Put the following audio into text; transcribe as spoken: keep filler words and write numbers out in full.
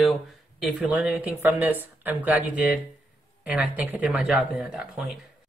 If you learned anything from this, I'm glad you did, and I think I did my job then at that point.